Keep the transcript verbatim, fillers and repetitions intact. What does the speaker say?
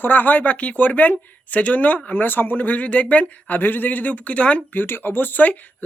করা হয় বা কী করবেন, সেজন্য আপনারা সম্পূর্ণ ভিডিওটি দেখবেন। আর ভিডিওটি দেখে যদি উপকৃত হন, ভিডিওটি অবশ্যই।